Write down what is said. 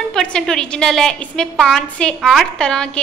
100% original है। इसमें 5 से 8 तरह के।